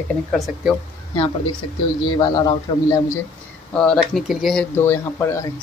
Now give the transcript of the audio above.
Connect कर सकते हो। यहाँ पर देख सकते हो ये वाला राउटर मिला है मुझे रखने के लिए है दो यहाँ पर।